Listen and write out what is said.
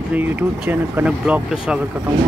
अपने YouTube channel कनक blog पे स्वागत करता हूँ।